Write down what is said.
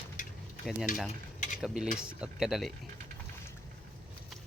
Ganyan lang, kabilis at kadali.